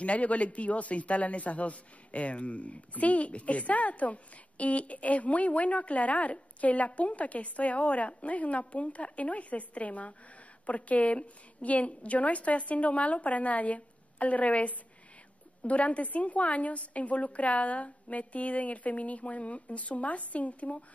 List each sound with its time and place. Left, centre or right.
0.0 s a man's voice: left